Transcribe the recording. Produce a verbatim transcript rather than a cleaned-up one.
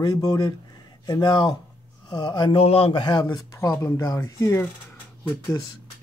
Rebooted, and now uh, I no longer have this problem down here with this.